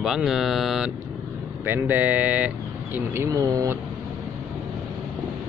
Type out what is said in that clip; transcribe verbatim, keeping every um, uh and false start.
Banget, pendek, imut-imut.